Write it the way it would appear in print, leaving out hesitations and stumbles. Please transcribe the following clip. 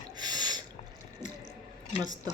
मस्त.